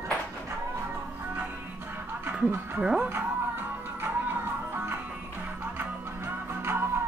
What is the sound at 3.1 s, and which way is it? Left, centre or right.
Music, right.